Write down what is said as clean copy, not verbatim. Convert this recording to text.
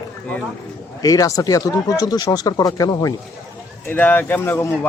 এই রাস্তাটি এতদিন পর্যন্ত সংস্কার করা কেন হয়নি? এটা কেমনে কমু?